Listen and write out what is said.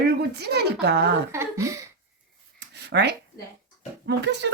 열고 진하니까. 응? Alright? 네. 뭐 패스도.